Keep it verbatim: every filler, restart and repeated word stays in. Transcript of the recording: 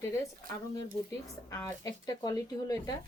Dress আড়ংয়ের boutiques. আর একটা quality হলো এটা।